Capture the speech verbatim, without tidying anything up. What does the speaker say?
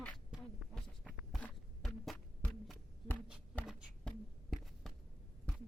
On yedi, on sekiz, on dokuz, yirmi, yirmi bir, yirmi iki, yirmi üç, yirmi dört.